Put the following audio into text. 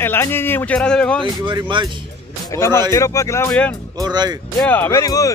El Añeñi, muchas gracias, viejón. Thank you very much. Estamos al tiro para que le vaya muy bien. All right. Yeah, very good.